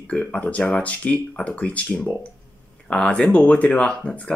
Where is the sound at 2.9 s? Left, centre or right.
Centre.